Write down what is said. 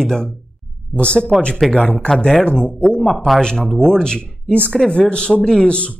Você pode pegar um caderno ou uma página do Word e escrever sobre isso.